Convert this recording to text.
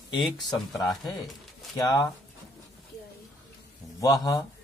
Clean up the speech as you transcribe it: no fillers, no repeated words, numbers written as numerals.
एक संतरा है। क्या वह।